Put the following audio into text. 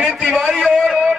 तिवारी होर।